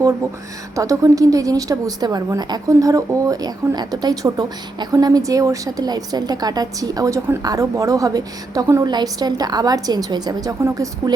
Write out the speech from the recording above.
করব, ততক্ষণ কিন্তু এই জিনিসটা বুঝতে পারবো না। এখন ধরো ও এখন এতটাই ছোটো, এখন আমি যে ওর সাথে লাইফস্টাইলটা কাটাচ্ছি, ও যখন আরও বড় হবে তখন ওর লাইফস্টাইলটা আবার চেঞ্জ হয়ে যাবে। যখন ওকে স্কুলে।